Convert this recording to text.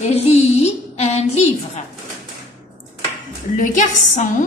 Lit un livre. Le garçon.